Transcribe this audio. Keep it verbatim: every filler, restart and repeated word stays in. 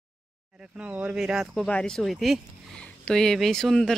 रखना। और भी रात को बारिश हुई थी तो ये भी सुंदर।